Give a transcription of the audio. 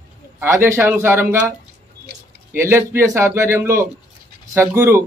ఆదేశానుసారంగా LHPS ఆధ్వర్యంలో సద్గురు.